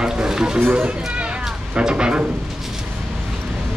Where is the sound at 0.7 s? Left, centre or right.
Right.